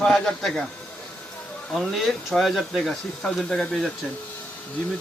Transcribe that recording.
6000 টাকা, অনলি 6000 টাকা, 6000 টাকা পেয়ে যাচ্ছেন। জিমি।